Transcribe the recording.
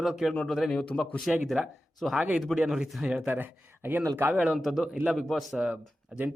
ಕೇಳಿ ನೋಡಿದ್ರೆ ನೀವು ತುಂಬ ಖುಷಿಯಾಗಿದ್ದೀರಾ, ಸೊ ಹಾಗೆ ಇದ್ಬಿಡಿ ಅನ್ನೋ ರೀತಿ ಹೇಳ್ತಾರೆ. ಹಾಗೇನಲ್ಲಿ ಕಾವ್ಯ ಹೇಳುವಂಥದ್ದು, ಇಲ್ಲ ಬಿಗ್ ಬಾಸ್.